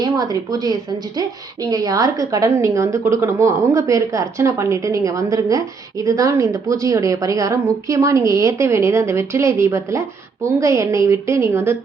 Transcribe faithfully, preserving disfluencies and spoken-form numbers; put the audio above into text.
மாதிரி பூஜையை செஞ்சுட்டு நீங்கள் யாருக்கு கடன் நீங்கள் வந்து கொடுக்கணுமோ அவங்க பேருக்கு அர்ச்சனை பண்ணிவிட்டு நீங்கள் வந்துருங்க. இதுதான் இந்த பூஜையுடைய பரிகாரம். முக்கியமாக நீங்கள் ஏற்ற வேண்டியது அந்த வெற்றிலை தீபத்தில் புங்க எண்ணெய் விட்டு நீங்கள் வந்து.